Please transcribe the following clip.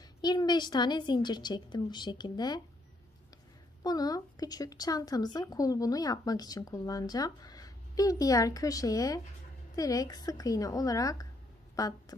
25 tane zincir çektim bu şekilde. Bunu küçük çantamızın kulbunu yapmak için kullanacağım. Bir diğer köşeye direkt sık iğne olarak battım.